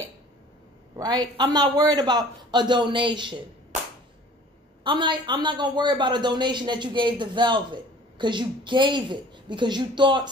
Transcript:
Right? I'm not worried about a donation. I'm not going to worry about a donation that you gave to Velvet, because you gave it because you thought